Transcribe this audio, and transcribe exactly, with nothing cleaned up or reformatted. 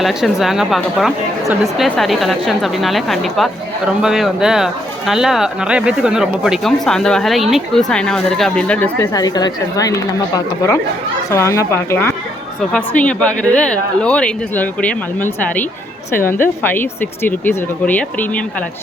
Collections தாங்க பார்க்க போகிறோம். So display saree collections அப்படின்னாலே கண்டிப்பாக ரொம்பவே வந்து நல்லா நிறைய பேத்துக்கு வந்து ரொம்ப பிடிக்கும். ஸோ அந்த வகையில் இன்றைக்கி புதுசாக என்ன வந்திருக்கு அப்படின்ற display saree collections தான் இன்றைக்கி நம்ம பார்க்க போகிறோம். ஸோ வாங்க பார்க்கலாம். ஸோ ஃபஸ்ட் நீங்கள் பார்க்குறது லோ ரேஞ்சஸில் இருக்கக்கூடிய மல்மல் saree. So இது வந்து five sixty rupees இருக்கக்கூடிய ப்ரீமியம் கலெக்ஷன்.